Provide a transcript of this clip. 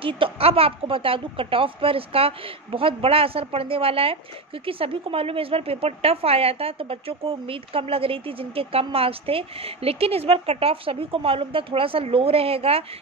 तो अब आपको बता दूं, कट ऑफ पर इसका बहुत बड़ा असर पड़ने वाला है, क्योंकि सभी को मालूम है इस बार पेपर टफ आया था तो बच्चों को उम्मीद कम लग रही थी जिनके कम मार्क्स थे। लेकिन इस बार कट ऑफ सभी को मालूम था थोड़ा सा लो रहेगा।